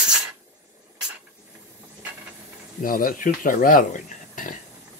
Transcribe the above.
Now that should start rattling.